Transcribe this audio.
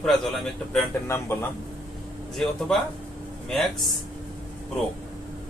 আমি একটা ব্র্যান্ডের নাম বললাম যে, অথবা ম্যাক্স প্রো।